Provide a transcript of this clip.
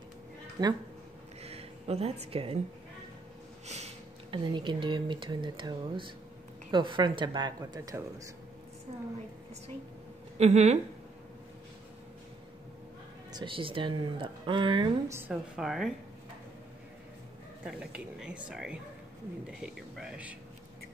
No? Well, that's good. And then you can do in between the toes. Go front to back with the toes. So, like this way? Mm-hmm. So she's done the arms so far. They're looking nice. Sorry. I need to hit your brush.